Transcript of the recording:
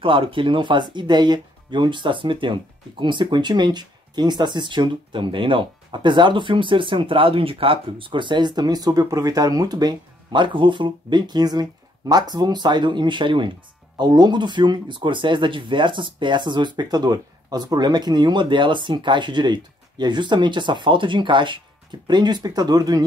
Claro que ele não faz ideia de onde está se metendo e, consequentemente, quem está assistindo também não. Apesar do filme ser centrado em DiCaprio, Scorsese também soube aproveitar muito bem Mark Ruffalo, Ben Kingsley, Max von Sydow e Michelle Williams. Ao longo do filme, Scorsese dá diversas peças ao espectador, mas o problema é que nenhuma delas se encaixa direito. E é justamente essa falta de encaixe que prende o espectador do início.